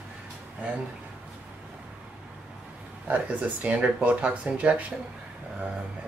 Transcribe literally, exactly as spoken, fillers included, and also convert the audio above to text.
And that is a standard Botox injection. Um,